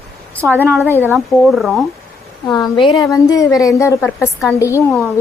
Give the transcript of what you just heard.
So அதனால தான் இதெல்லாம் போடுறோம். வேறு எந்த ஒரு பர்பஸ்க்காண்டியும்.